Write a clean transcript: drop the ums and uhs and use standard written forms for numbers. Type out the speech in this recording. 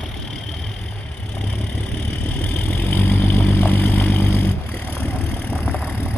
(no speech)